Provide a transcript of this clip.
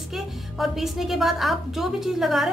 के और पीसने के बाद आप जो भी चीज़ लगा रहे हो।